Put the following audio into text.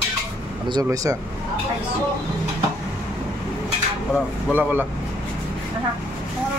আলু চপ লৈছা? ব'লা, ব'লা, ব'লা।